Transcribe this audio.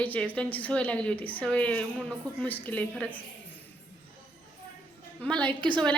त्यांची सवय लागली होती. सवय मोडणं खूप मुश्किल आहे खरंच. मला इतकी सवय.